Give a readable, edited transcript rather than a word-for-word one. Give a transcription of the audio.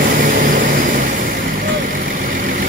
(no speech)